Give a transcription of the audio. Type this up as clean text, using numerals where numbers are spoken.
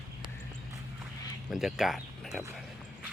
บรรยากาศนะครับ